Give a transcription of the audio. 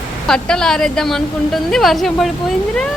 బట్టలు ఆరేద్దాం అనుకుంటుంది, వర్షం పడిపోయిందిరా.